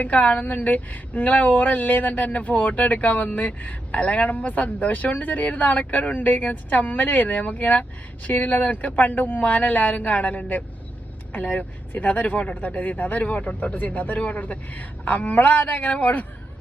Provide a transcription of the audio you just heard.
കാണുന്നുണ്ട്, നിങ്ങളെ ഓറല്ലേ എന്നിട്ട് എന്നെ ഫോട്ടോ എടുക്കാൻ വന്ന്. അല്ല കാണുമ്പോ സന്തോഷമുണ്ട്, ചെറിയൊരു നാണക്കേടുണ്ട്. ഇങ്ങനെ ചമ്മല് വരുന്നത് നമുക്കിങ്ങനെ ശീലമില്ലാതെ. എനിക്ക് പണ്ട് ഉമ്മാനെല്ലാവരും കാണലുണ്ട്. എല്ലാവരും സിദ്ധാർത്ഥ ഒരു ഫോട്ടോ എടുത്തോട്ടെ, സിദ്ധാർത്ഥ ഒരു ഫോട്ടോ എടുത്തോട്ടെ, സിദ്ധാർത്ഥ ഒരു ഫോട്ടോ എടുത്തോട്ടെ. നമ്മളാരും അങ്ങനെ ഫോട്ടോ.